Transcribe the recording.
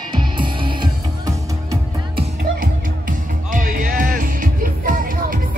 Oh yes.